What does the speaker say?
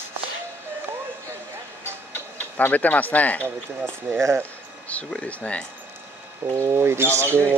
食べてますね。食べてますね。すごいですね。おーい、リス君。